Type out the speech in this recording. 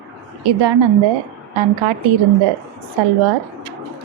இதுதான் அந்த நான் காட்டியிருந்த சல்வார்.